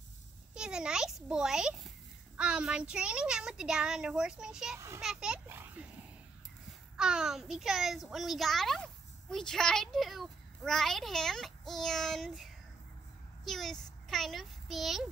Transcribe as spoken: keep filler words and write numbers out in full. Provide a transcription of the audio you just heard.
He's a nice boy. Um, I'm training him with the Down Under Horsemanship method. Um, because when we got him, we tried to ride him and he was kind of being